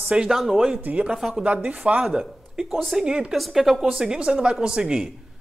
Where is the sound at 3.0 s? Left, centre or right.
Centre.